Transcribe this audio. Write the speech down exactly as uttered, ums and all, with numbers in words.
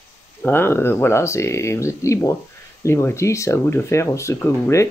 Hein, euh, voilà, c'est, vous êtes libre. Libre, c'est à vous de faire ce que vous voulez.